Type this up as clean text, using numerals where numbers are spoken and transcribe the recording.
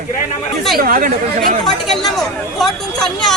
మేము కోర్టుకి వెళ్ళాము. కోర్టు నుంచి అన్ని.